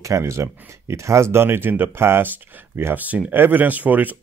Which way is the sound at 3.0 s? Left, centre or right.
Right.